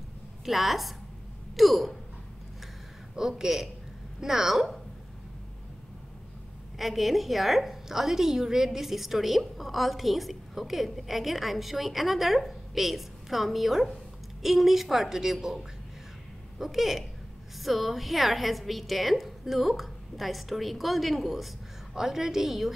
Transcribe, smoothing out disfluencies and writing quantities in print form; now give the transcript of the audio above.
Class 2. Okay, now again here already you read this story, all things. Okay, again I am showing another page from your English for Today book. Okay, so here has written, look, the story Golden Goose. Already you